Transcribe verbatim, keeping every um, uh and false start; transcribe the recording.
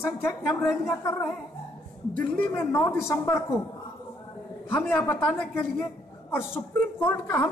संख्या की हम रैलियां कर रहे हैं। दिल्ली में नौ दिसंबर को हम यह बताने के लिए और सुप्रीम कोर्ट का हम।